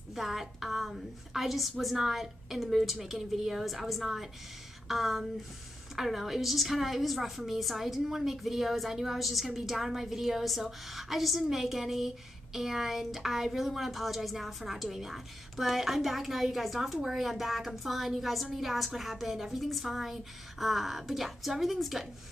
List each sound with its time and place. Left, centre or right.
0.1 s speech: centre